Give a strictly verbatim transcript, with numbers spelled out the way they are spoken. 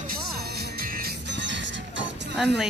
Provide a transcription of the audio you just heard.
I'm